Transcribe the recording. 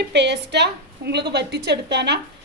பேஸ்ட்டாக உங்களுக்கு வറ്റിச்செடுத்தானா.